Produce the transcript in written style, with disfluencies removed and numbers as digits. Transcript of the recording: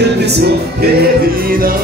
Słodkie wino.